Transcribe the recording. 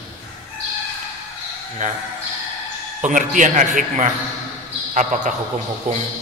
Nah, pengertian al-hikmah, apakah hukum-hukum?